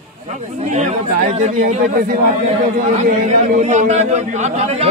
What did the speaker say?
तो गाय के भी होते, कैसी बात करते हो कि ये भी होएगा, ये भी होएगा।